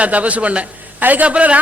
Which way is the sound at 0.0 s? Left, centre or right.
Right.